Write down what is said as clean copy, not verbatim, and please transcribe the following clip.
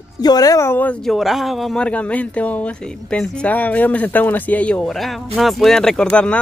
Lloré, vos, lloraba amargamente, vos, y pensaba, yo me sentaba en una silla y lloraba, no me podían recordar nada.